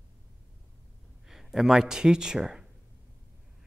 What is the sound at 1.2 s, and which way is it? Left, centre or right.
Speech, centre.